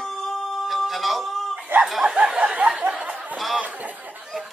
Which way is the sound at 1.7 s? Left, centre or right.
Right.